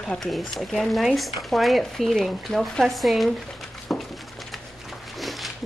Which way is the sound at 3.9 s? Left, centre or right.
Centre.